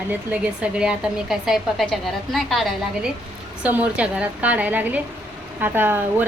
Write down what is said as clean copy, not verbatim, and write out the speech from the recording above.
आलेत लगेच सगळे. आता मी काय स्वयंपाकाच्या घरात नाही काढायला लागले, समोरच्या घरात काढायला लागले आता वर.